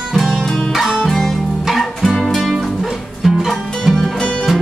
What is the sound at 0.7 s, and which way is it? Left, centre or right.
Music, centre.